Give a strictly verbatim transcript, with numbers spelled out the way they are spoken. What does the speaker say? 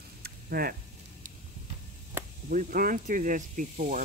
But we've gone through this before.